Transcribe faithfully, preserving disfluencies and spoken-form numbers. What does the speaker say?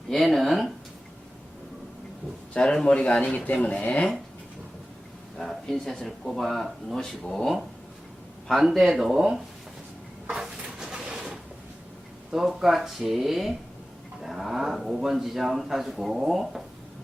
얘는 자를 머리가 아니기 때문에 자, 핀셋을 꼽아 놓으시고 반대도 똑같이 자, 오 번 지점 타주고.